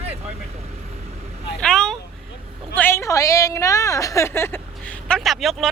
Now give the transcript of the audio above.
ถอยไม่ตรง เอา ตัวเองถอยเองนะ ต้องจับยกรถ